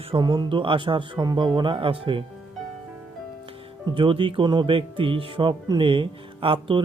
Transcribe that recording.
সম্বন্ধ আসার সম্ভাবনা আছে। যদি কোনো ব্যক্তি স্বপ্নে আতর